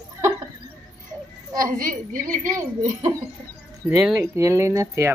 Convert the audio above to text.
જીલી છે. Jelly jelly નથી.